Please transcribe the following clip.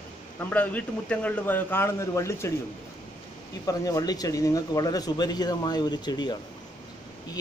നമ്മുടെ വീട്ടുമുറ്റങ്ങളിൽ കാണുന്നൊരു വള്ളിച്ചെടിയുണ്ട്. ഈ പറഞ്ഞ വള്ളിച്ചെടി നിങ്ങൾക്ക് വളരെ സുപരിചിതമായ ഒരു ചെടിയാണ്. ഈ